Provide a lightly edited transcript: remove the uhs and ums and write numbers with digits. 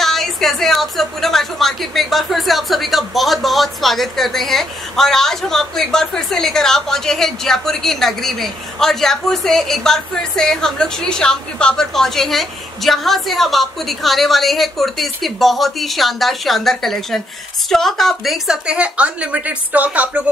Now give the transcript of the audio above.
Guys, कैसे हैं आप सब? पूनम मेट्रो मार्केट में एक बार फिर से आप सभी का बहुत बहुत स्वागत करते हैं। और आज हम आपको एक बार फिर से लेकर आ पहुंचे हैं जयपुर की नगरी में। और जयपुर से एक बार फिर से हम लोग श्री श्याम कृपा पर पहुंचे हैं, जहां से हम आपको दिखाने वाले हैं कुर्तीज की बहुत ही शानदार शानदार कलेक्शन। स्टॉक आप देख सकते हैं, अनलिमिटेड स्टॉक आप लोगों।